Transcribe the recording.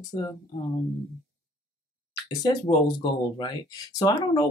It says rose gold, right? So I don't know.